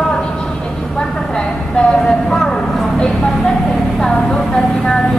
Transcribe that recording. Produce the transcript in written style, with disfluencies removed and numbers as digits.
12:53 per Bologna e in partenza in ritardo dal binario.